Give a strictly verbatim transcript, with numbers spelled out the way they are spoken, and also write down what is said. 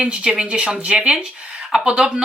dziewięćdziesiąt dziewięć, a podobno